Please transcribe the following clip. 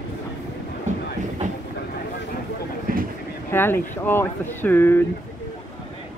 Herrlich, oh, ist das schön.